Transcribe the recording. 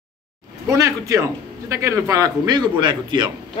Boneco Tião, você tá querendo falar comigo, boneco Tião?